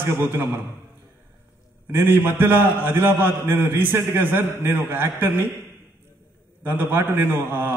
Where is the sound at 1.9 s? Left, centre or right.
Right.